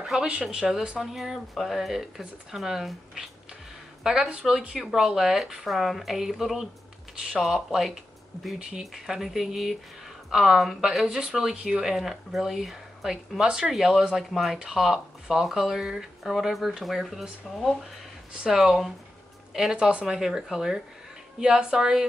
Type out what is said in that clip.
I probably shouldn't show this on here, but because it's kind of, I got this really cute bralette from a little shop, like boutique kind of thingy. But it was just really cute and really like mustard yellow is like my top fall color or whatever to wear for this fall. So, and it's also my favorite color. Yeah, sorry.